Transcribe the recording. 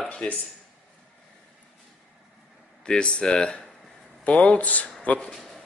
This bolts what.